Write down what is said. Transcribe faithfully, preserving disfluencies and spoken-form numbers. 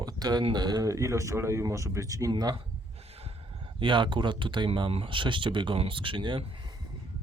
Ten ilość oleju może być inna. Ja akurat tutaj mam sześciobiegową skrzynię.